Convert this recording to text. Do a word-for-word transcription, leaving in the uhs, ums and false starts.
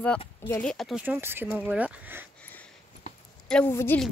On va y aller, attention, parce que bon voilà. Là vous voyez les